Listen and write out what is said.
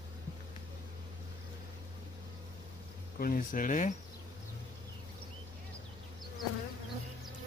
Colnițele.